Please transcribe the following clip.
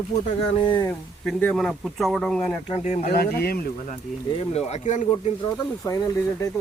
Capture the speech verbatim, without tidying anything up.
పూత కానీ పిండి మన పుచ్చు అవ్వడం కానీ అట్లాంటి ఏం లేవు? అలాంటి ఏం లేవు, అలాంటి ఏం ఏం లేవు. అకిరాన్ని కొట్టిన తర్వాత మీకు ఫైనల్ రిజల్ట్ అయితే.